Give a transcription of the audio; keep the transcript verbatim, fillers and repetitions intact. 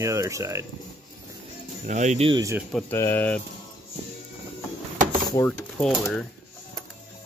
The other side. And all you do is just put the fork puller.